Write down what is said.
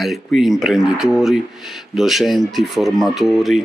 E qui imprenditori, docenti, formatori.